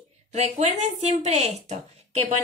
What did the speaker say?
Recuerden siempre esto, que